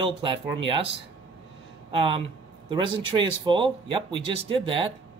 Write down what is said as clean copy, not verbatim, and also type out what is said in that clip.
Build platform, yes. The resin tray is full. Yep, we just did that.